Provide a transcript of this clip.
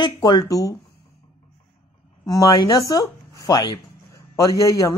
Equal to -5, और यही हमें।